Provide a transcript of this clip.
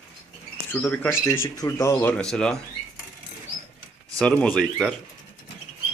Şurada birkaç değişik tür daha var. Mesela sarı mozaikler.